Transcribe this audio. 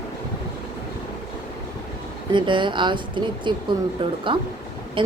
എന്നിട്ട് ആവശ്യത്തിന് ഇത്തിരി ഉപ്പും ഇട്ട് കൊടുക്കാം.